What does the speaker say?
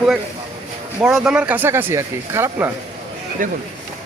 খুব বড় দানার কাছাকাছি আর কি, খারাপ না। দেখুন।